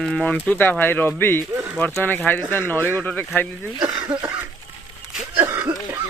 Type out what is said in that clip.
ମଣ୍ଟୁ ତା ଭାଇ ରବି ବର୍ତ୍ତମାନ ଖାଇ ଦେଇଛନ୍ତି, ନଳି ଗୋଟରେ ଖାଇ ଦେଇଛନ୍ତି।